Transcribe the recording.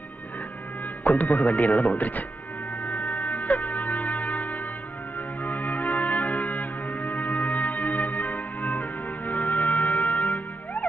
கொண்டு போக வேண்டிய நிலைமை வந்துருச்சு.